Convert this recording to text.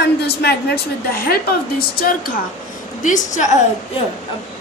These magnets with the help of this charkha. This